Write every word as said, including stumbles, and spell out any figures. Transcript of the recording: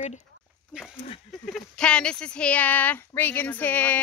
Candice is here. Regan's here.